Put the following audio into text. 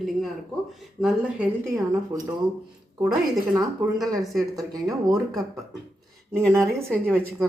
ஃபில்லிங்காக இருக்கும், நல்ல ஹெல்த்தியான ஃபுட்டும் கூட. இதுக்கு நான் புழுங்கல் அரிசி எடுத்திருக்கேங்க, ஒரு கப்பு. நீங்கள் நிறைய செஞ்சு வச்சுக்கிறதா.